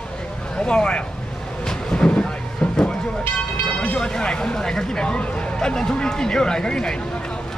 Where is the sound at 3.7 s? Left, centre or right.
Left.